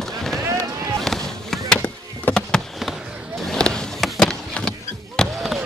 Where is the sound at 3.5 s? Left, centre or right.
Centre.